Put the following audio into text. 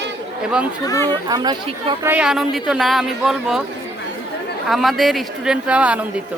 এবং শুধু আমরা শিক্ষকরাই আনন্দিত না, আমি বলবো আমাদের স্টুডেন্টরাও আনন্দিত।